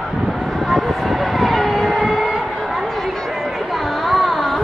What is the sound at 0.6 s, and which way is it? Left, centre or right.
Vehicle, centre.